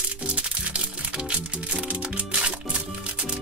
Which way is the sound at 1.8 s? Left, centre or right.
Right.